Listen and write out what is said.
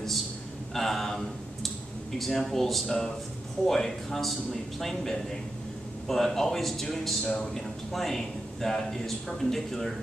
Examples of poi constantly plane bending, but always doing so in a plane that is perpendicular